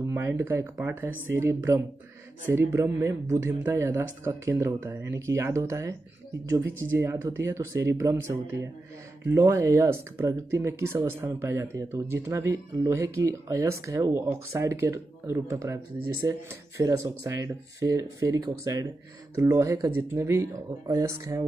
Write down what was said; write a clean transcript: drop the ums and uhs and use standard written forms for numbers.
Mind का एक part है सेरिब्रम। सेरिब्रम में बुद्धिमत्ता याददाश्त का केंद्र होता है, यानी कि याद होता है, जो भी चीज़ें याद होती है तो सेरिब्रम से होती है। लौह अयस्क प्रकृति में किस अवस्था में पाई जाती है? तो जितना भी लोहे की अयस्क है वो ऑक्साइड के रूप में प्राप्त होती है, जैसे ferrous oxide, ferric oxide. तो लोहे का जितने भी अयस्क हैं।